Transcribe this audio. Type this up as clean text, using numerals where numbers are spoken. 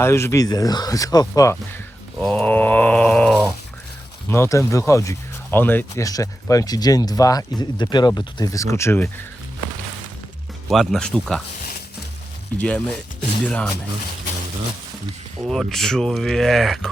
A już widzę, no zobacz. O, no ten wychodzi. One jeszcze, powiem ci, dzień, dwa i dopiero by tutaj wyskoczyły. Ładna sztuka. Idziemy, zbieramy. O człowieku.